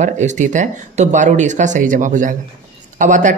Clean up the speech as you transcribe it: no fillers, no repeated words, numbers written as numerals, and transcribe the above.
पर स्थित है, तो बारूडीह इसका सही जवाब हो जाएगा। अब आता है।